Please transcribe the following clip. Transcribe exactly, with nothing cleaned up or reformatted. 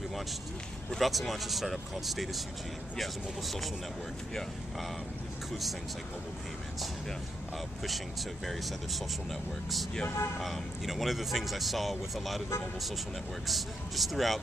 We launched, we're about to launch a startup called Status U G, which Yeah. is a mobile social network. Yeah. Um, includes things like mobile payments and Yeah. uh, pushing to various other social networks. Yeah. Um, you know, one of the things I saw with a lot of the mobile social networks just throughout